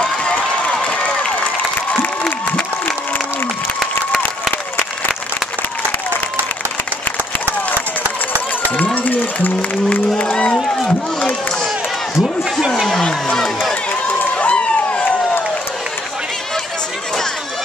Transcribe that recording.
That'll be a Clinton Comics first down.